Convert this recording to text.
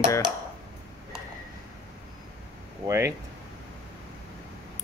Wait.